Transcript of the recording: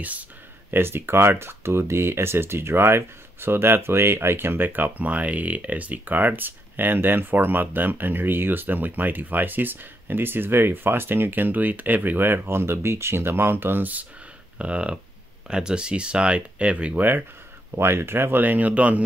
SD card to the SSD drive, so that way I can back up my SD cards and then format them and reuse them with my devices. And this is very fast, and you can do it everywhere, on the beach, in the mountains, at the seaside, everywhere while you travel, and you don't